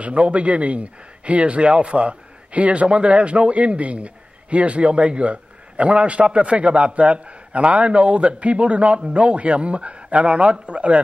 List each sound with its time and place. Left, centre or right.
0.0 s a man's voice: right